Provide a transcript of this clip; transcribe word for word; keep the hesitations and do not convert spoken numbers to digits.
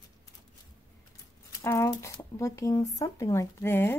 Out looking something like this.